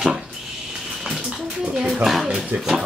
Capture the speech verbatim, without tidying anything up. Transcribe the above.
It's okay, dear. It's Okay, come, okay. let's take a.